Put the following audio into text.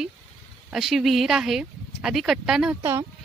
अशी विहीर आहे. आधी कट्टा नव्हता.